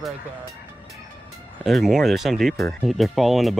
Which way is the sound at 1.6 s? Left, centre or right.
Centre.